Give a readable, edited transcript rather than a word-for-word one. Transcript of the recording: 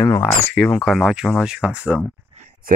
No like, inscreva no canal, ative a notificação.